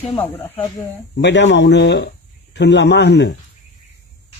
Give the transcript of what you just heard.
मावग्राफ्राबो। ओमफ्राय दा मावनो थोनला मा होनो?